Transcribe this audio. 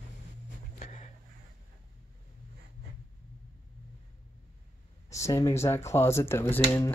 Same exact closet that was in